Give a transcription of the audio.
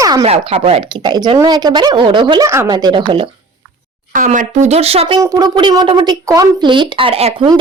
আমরাও খাবো আর কি, তাই জন্য একেবারে ওরও হলো আমাদেরও হলো। আমার পুজোর শপিং পুরোপুরি মোটামুটি কমপ্লিট। আর এখন